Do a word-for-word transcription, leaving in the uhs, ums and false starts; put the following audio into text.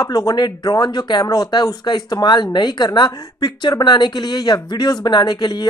आप लोगों ने ड्रोन जो कैमरा होता है उसका इस्तेमाल नहीं करना पिक्चर बनाने के लिए या वीडियोस बनाने के लिए।